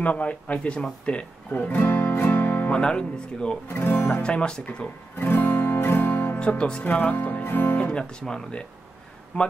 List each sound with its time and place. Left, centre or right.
0.0 s speech: left
1.5 s speech: left
1.8 s music: left
2.7 s speech: centre
3.6 s speech: left
4.1 s speech: left
4.8 s guitar: left
6.8 s speech: left
7.2 s speech: left
8.0 s speech: centre